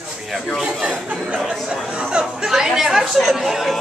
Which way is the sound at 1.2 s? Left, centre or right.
Centre.